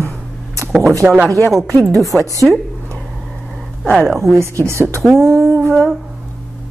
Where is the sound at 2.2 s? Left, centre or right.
Right.